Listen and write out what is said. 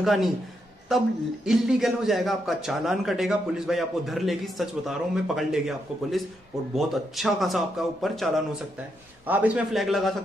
नहीं, तब इलीगल हो जाएगा, आपका चालान कटेगा, पुलिस भाई आपको धर लेगी, सच बता रहा हूं मैं, पकड़ लेगी आपको पुलिस, और बहुत अच्छा खासा आपका ऊपर चालान हो सकता है। आप इसमें फ्लैग लगा सकते।